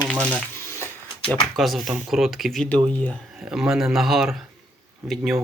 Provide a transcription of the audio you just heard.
У мене, я показував, там коротке відео є. У мене нагар від нього.